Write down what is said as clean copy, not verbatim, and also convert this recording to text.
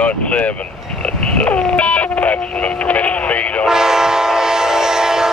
7. That's maximum permitted speed on.